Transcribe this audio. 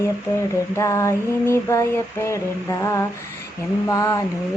ഭയപ്പെടേണ്ട, ഇനി ഭയപ്പെടേണ്ട, എമ്മാനുവേൽ.